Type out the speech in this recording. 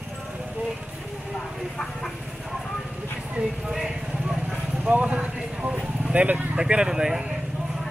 Bawas ang lipstick. Tagpira doon na yan.